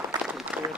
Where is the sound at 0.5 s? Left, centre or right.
Right.